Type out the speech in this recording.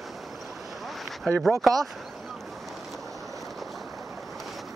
Are you broke off?